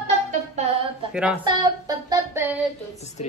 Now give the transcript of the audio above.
فراس.